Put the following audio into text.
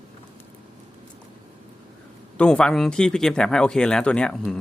ตัวหูฟังที่พี่เกมแถมให้โอเคแล้วตัวเนี้ย